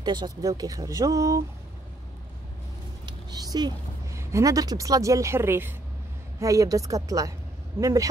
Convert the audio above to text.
الطيشات بداو كيخرجوا. شتي هنا درت البصله ديال الحريف، ها هي بدات كطلع. من.